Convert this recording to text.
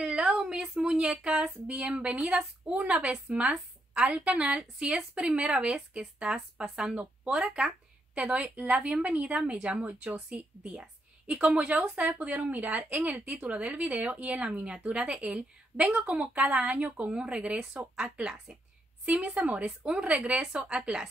Hello, mis muñecas, bienvenidas una vez más al canal. Si es primera vez que estás pasando por acá, te doy la bienvenida. Me llamo Josie Díaz. Y como ya ustedes pudieron mirar en el título del video y en la miniatura de él, vengo como cada año con un regreso a clase. Sí, mis amores, un regreso a clase.